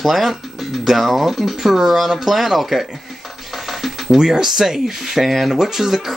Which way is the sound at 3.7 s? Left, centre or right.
Centre.